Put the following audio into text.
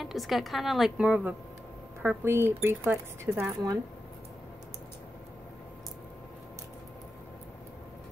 It's got kind of like more of a purpley reflex to that one.